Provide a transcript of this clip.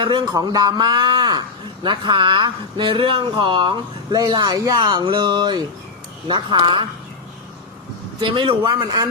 เรื่องของดราม่านะคะ ในเรื่องของหลาย ๆ อย่างเลย นะคะ เจไม่รู้ว่ามันอั้น